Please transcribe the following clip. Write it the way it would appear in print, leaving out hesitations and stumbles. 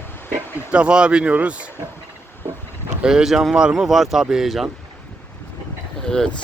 İlk defa biniyoruz. Heyecan var mı? Var tabii heyecan. Evet.